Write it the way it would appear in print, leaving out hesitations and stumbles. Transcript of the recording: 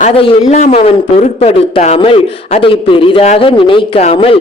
அதையெல்லாம் அவன் பொருட்படுத்தாமல், அதை பெரிதாக நினைக்காமல்.